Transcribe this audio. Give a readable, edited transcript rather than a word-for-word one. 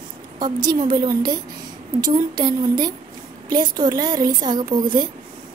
PUBG mobile வந்து June 10 வந்து play ஸ்டோரில் ரிலீஸ் ஆக போகுது.